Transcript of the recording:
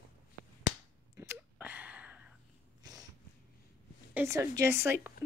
And so just like